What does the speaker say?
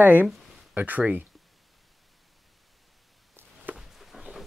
Name a tree.